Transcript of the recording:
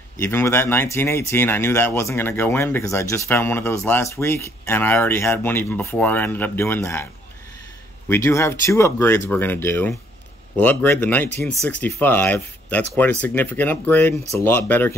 Even with that 1918, I knew that wasn't going to go in because I just found one of those last week, and I already had one even before I ended up doing that. We do have two upgrades we're going to do. We'll upgrade the 1965. That's quite a significant upgrade. It's a lot better.